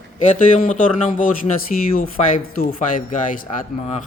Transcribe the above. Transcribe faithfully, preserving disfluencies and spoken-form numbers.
Ito yung motor ng Voge na C U five two five guys at mga